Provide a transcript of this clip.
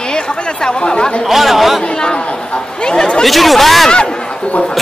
เขาก็จะแซวว่าแบบว่า อ๋อเหรอ นี่คือชุด นี่ชุดอยู่บ้าน ทุกคน